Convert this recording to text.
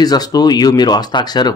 जस्तो यो मेरो हस्ताक्षर।